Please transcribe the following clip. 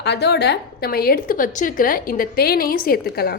அதோட நம்ம எடுத்து வச்சிருக்கிற இந்த தேனையும் சேர்த்துக்கலாம்.